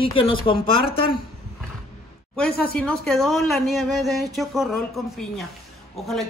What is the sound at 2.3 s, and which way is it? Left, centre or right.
Speech, centre.